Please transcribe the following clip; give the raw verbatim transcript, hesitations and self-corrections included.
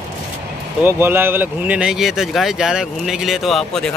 तो वो बोल रहा है बोले घूमने नहीं गए, तो गाइस जा रहे हैं घूमने के लिए, तो आपको देखा।